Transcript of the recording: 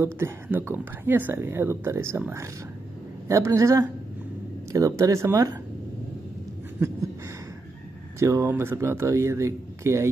Adopte, no compra. Ya sabe, adoptar es amar. ¿Ya, princesa? ¿Que adoptar es amar? Yo me sorprendo todavía de que hay.